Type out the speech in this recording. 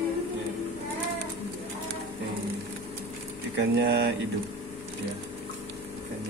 Ya. Ini ikannya hidup ya. Ikannya.